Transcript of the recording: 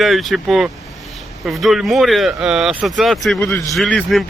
Гуляючи вдоль моря, асоціації будуть з желізним.